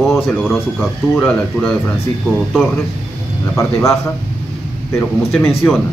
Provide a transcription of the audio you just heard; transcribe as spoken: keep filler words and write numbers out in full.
Se logró su captura a la altura de Francisco Torres, en la parte baja, pero como usted menciona,